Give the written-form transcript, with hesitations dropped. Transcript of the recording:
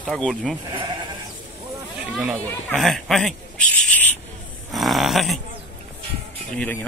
Tá gordo, viu? Chegando agora. Vai, vai. Ai. Dinheiro aqui.